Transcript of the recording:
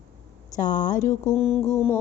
ചാരുകുങ്കുമോ.